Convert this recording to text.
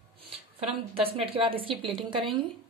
फिर हम 10 मिनट के बाद इसकी प्लेटिंग करेंगे।